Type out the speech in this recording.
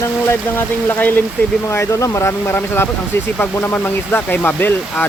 Ng live ng ating Lakay Lim TV, mga idol, no? Maraming maraming salamat. Ang sisipag mo naman mangisda kay Mabel.